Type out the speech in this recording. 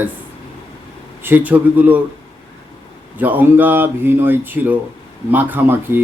সেই ছবিগুলোর যে অঙ্গাভিনয় ছিল মাখামাখি।